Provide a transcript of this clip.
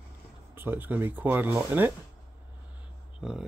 Looks like it's going to be quite a lot in it. So